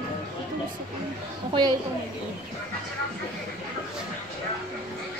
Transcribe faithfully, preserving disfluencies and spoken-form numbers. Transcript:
Ito gusto ko. O kaya ito maliit.